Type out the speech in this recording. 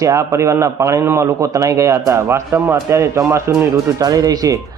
આ પરિવારના પાણીમાં લોકો તણાઈ ગયા હતા. વાસ્તવમાં અત્યારે ચોમાસાની ઋતુ ચાલી રહી છે.